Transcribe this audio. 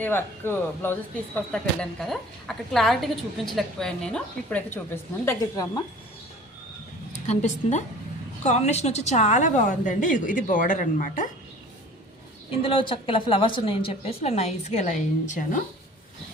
Work blouses తీసుకొస్తాక వెళ్ళాను కదా, అక్కడ క్లారిటీగా చూపించలేకపోయాను నేను. ఇప్పుడైతే చూపిస్తున్నాను. దగ్గరికి రమ్మ, కనిపిస్తుందా? కాంబినేషన్ వచ్చి చాలా బాగుందండి. ఇది బార్డర్ అనమాట. ఇందులో చక్కగా ఫ్లవర్స్ ఉన్నాయని చెప్పేసి ఇలా నైస్గా ఇలా వేయించాను.